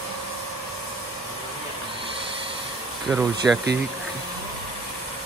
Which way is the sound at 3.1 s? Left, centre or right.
Centre.